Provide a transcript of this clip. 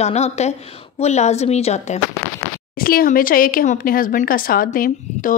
जाना होता है वो लाजमी जाता है। इसलिए हमें चाहिए कि हम अपने हस्बैंड का साथ दें। तो।